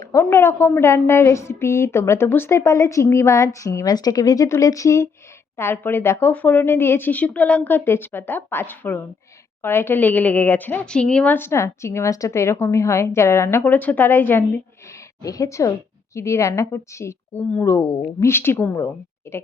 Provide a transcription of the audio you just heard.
অন্যরকম রান্নার রেসিপি। তোমরা তো বুঝতেই পারলে চিংড়ি মাছটাকে ভেজে তুলেছি। তারপরে দেখো ফোড়নে দিয়েছি শুকনো লঙ্কা, তেজপাতা, পাঁচ ফোড়ন। কড়াইটা লেগে লেগে গেছে না, চিংড়ি মাছ না, চিংড়ি মাছটা তো এরকমই হয়, যারা রান্না করেছো তারাই জানবে। দেখেছো কী দিয়ে রান্না করছি? কুমড়ো, মিষ্টি কুমড়ো। এটা।